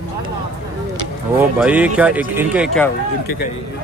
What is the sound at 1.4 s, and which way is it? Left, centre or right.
A man's voice, centre.